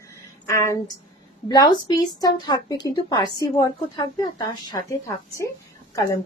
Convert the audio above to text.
And blouse পিসটাও থাকবে কিন্তু, পার্সি ওয়ার্কও থাকবে, আর তার সাথে থাকছে কালাম।